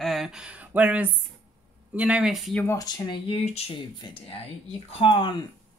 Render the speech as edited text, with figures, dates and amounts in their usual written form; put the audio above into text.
Whereas, you know, if you're watching a YouTube video, you can't